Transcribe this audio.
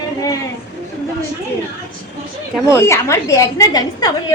হ্যাঁ, কেমন? এই আমার ব্যাগ না, জানিস তো আমার।